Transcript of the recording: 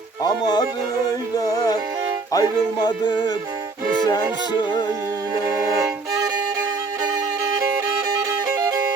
Ama böyle ayrılmadık mı sen söyle.